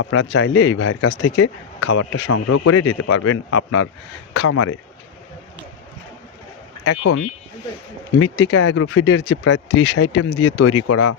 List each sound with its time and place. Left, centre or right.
0.0 s speech: left
1.8 s speech: left
2.1 s speech: left
8.2 s speech: left